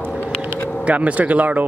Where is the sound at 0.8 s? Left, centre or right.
Right.